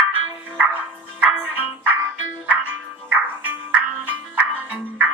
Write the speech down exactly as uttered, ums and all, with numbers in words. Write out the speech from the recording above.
(no speech)